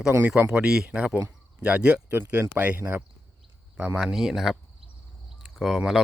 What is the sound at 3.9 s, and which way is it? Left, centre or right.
Speech, centre.